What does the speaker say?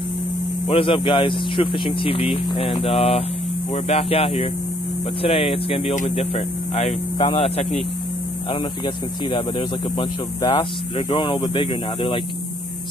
What is up, guys? It's True Fishing TV, and we're back out here. But today it's gonna be a little bit different. I found out a technique. I don't know if you guys can see that, but there's like a bunch of bass. They're growing a little bit bigger now. They're like